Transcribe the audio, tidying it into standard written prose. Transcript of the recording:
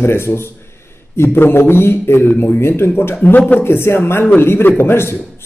Congresos y promoví el movimiento en contra, no porque sea malo el libre comercio.